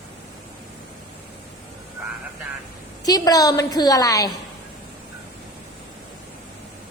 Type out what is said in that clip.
ขวาครับอาจารย์ ที่เบลอมันคืออะไร